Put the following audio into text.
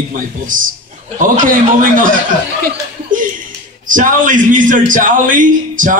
My boss. Okay, moving on. Charlie is Mr. Charlie.